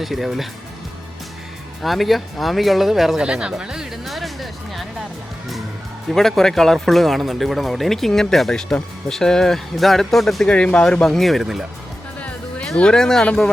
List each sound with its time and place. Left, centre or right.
0.0 s speech: centre
1.8 s speech: centre
3.2 s speech: centre
4.1 s music: centre
6.1 s speech: centre
10.5 s speech: centre
11.0 s speech: centre
12.6 s speech: centre